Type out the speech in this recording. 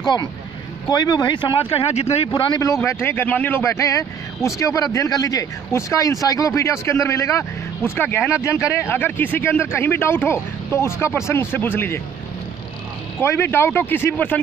Com. कोई भी भाई समाज का यहाँ जितने भी पुराने भी लोग बैठे हैं, गणमान्य लोग बैठे हैं, उसके ऊपर अध्ययन कर लीजिए, उसका इंसाइक्लोपीडिया उसके अंदर मिलेगा, उसका गहन अध्ययन करें। अगर किसी के अंदर कहीं भी डाउट हो तो उसका पर्सन मुझसे पूछ लीजिए, कोई भी डाउट हो किसी भी पर्सन।